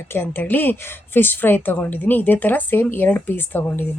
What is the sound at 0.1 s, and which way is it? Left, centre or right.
A woman's voice, left.